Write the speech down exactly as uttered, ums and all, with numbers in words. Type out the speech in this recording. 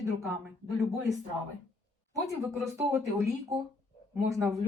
Руками до любої страви. Потім використовувати олійку можна в